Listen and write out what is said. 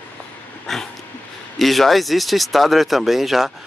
E já existe Stadler também já.